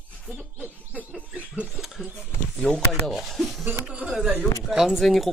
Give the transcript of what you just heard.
妖怪だわ。完全にこ。